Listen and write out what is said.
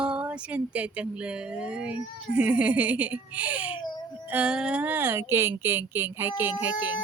ชื่นใจจังเลย เออ เก่งเก่งเก่ง ใครเก่ง ใครเก่ง